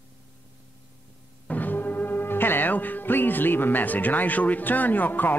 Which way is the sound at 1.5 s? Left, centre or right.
Left.